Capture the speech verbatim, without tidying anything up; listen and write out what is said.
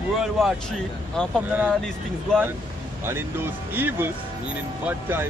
World War Three and famine and all these things go on. And, and in those evils, meaning bad times.